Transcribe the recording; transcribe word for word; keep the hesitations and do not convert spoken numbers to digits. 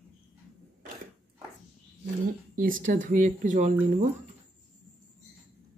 ইস্টটা ধুয়ে একটু জল নিয়ে নেব।